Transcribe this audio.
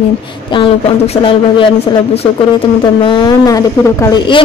Jangan lupa untuk selalu bahagia dan selalu bersyukur ya teman-teman. Nah, di video kali